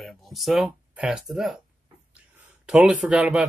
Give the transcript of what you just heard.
So, passed it up. Totally forgot about